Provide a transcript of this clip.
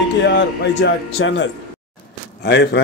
AKR Vizag channel. Hi.